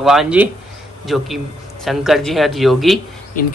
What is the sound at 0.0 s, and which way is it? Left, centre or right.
Speech, centre.